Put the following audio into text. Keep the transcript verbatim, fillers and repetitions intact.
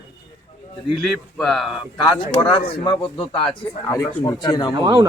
Relief কাজ করার সীমাবদ্ধতা আছে। আমরা সরকার।